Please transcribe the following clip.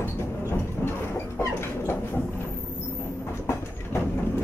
(no speech)